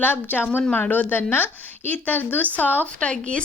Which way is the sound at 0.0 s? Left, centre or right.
Left.